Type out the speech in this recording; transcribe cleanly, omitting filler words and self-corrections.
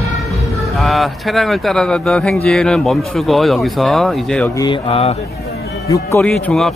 차량을 따라가던 행진을 멈추고 여기서 이제 여기 육거리 종합.